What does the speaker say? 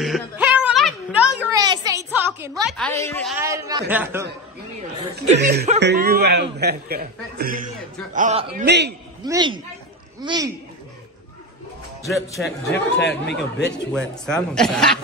Harold, I know your ass ain't talking. Let's I ain't. Give me your You gotta back up. Me. Drip check, make a bitch wet. Tell 'em.